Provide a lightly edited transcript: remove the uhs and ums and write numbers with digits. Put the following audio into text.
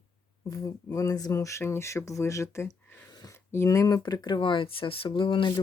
Вони змушені, щоб вижити. І ними прикриваються, особливо не.